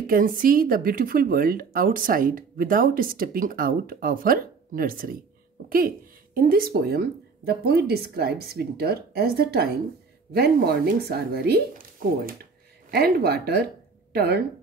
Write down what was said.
Can see the beautiful world outside without stepping out of her nursery. Okay. In this poem, the poet describes winter as the time when mornings are very cold and water turn